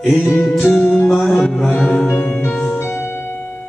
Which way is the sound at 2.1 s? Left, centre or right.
Left.